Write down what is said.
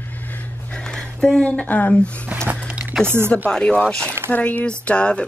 Then, this is the body wash that I use, Dove. It